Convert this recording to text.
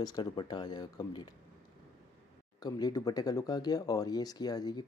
इसका दुपट्टा आ जाएगा complete. Complete दुपट्टे का लुक आ गया और ये इसकी आ जाएगी।